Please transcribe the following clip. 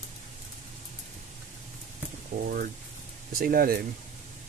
Cord. Sa ilalim,